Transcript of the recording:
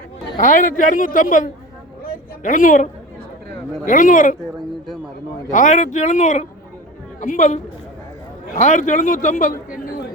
1650, 700, 700, 1750, 1750.